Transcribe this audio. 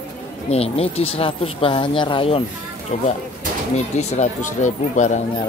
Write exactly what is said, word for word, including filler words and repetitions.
Nih, midi seratus bahannya rayon. Coba midi seratus ribu barangnya.